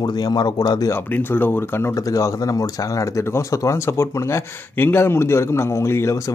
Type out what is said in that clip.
கொடுத்து ஏமாறக்கூடாது அப்படின்னு சொல்லிட்டு ஒரு கண்ணோட்டத்துக்காக தான் நம்மளோட சேனல் நடத்திட்டு இருக்கோம். ஸோ தொடர்ந்து சப்போர்ட் பண்ணுங்கள். எங்களால் முடிஞ்ச வரைக்கும் நாங்கள் உங்களுக்கு இலவச.